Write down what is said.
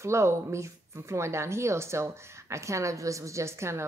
me from flowing downhill. So I kind of was just kind of